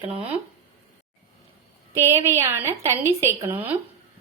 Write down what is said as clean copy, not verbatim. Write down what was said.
தேவையான தண்ணி சேர்க்கணும்.